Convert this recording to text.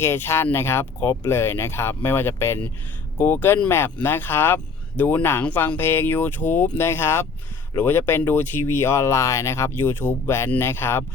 เคชันนะครับ ครบเลยนะครับ ไม่ว่าจะเป็น Google Map นะครับ ดูหนังฟังเพลง YouTube นะครับ หรือว่าจะเป็นดูทีวีออนไลน์นะครับ YouTube แวนนะครับ